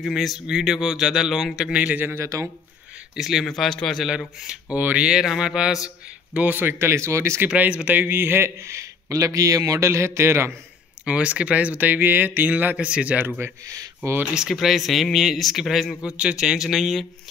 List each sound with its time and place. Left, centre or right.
0.0 s speech: centre
2.0 s a man's voice: right
2.2 s speech: right
3.2 s speech: centre
3.4 s speech: centre
4.7 s a man's voice: right
7.4 s a man's voice: right
11.1 s a man's voice: centre
13.7 s speech: right
14.2 s speech: centre
16.2 s speech: centre